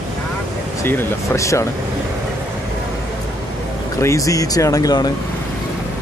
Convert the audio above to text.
സീനില്ല, ഫ്രഷാണ്. ക്രേസി ഈച്ചയാണെങ്കിലാണ്.